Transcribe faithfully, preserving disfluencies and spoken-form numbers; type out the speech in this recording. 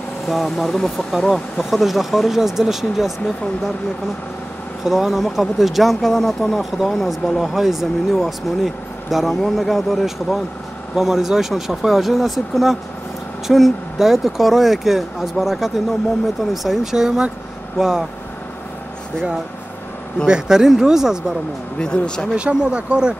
با مردم فقرا که خودش در خارج از دلش اینجا است، می‌فهمم، درک می‌کنم. خداوند همه قبطش جمع کردن نتانه، خداوند از بلاهای زمینی و آسمانی در امان نگه دارش، خداوند با مریضایشان شفای عاجل نصیب کنه، چون دایت کارهایی که از برکت اینا ما می‌تونیم سهیم شویم و دیگه بهترین روز از برای ما. بدون شک. همیشه ما در کار.